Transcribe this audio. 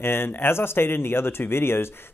And as I stated in the other two videos,